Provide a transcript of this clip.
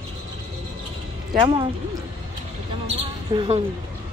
Cảm ơn.